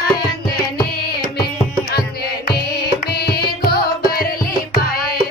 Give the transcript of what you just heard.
अंगने में गोबर लिपाए।